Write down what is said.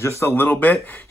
Just a little bit.